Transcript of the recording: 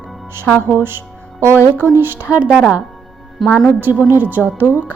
সাহস ও একনিষ্ঠার দ্বারা মানব জীবনের যত।